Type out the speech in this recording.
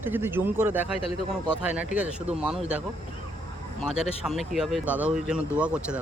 যদি জুম করে দেখাই তাহলে তো কোনো কথাই না, ঠিক আছে? শুধু মানুষ দেখো মাজারের সামনে কীভাবে দাদা হুজুরের জন্য দোয়া করছে দেখো।